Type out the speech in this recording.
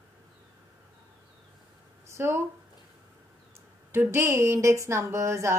So today index numbers are